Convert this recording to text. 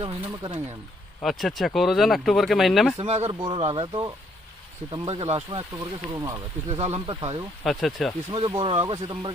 महीने में करेंगे हम। अच्छा, कोराजन अक्टूबर के महीने में। इस समय अगर बोरर आवे तो सितंबर के लास्ट में, अक्टूबर के शुरू में आवे। पिछले साल हम पे था यो। अच्छा। इसमें जो बोरर आएगा सितंबर।